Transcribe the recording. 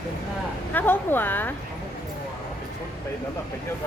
ผ้าโพกหัว เป็นชุดไปสำหรับไปเที่ยว